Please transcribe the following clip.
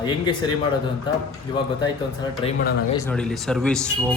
ಹೆಂಗೆ ಸರಿ ಮಾಡೋದು ಅಂತ ಇವಾಗ ಗೊತ್ತಾಯ್ತು. ಒಂದ್ಸಲ ಟ್ರೈ ಮಾಡೋಣ ಗೈಸ್. ನೋಡಿ, ಇಲ್ಲಿ ಸರ್ವಿಸ್.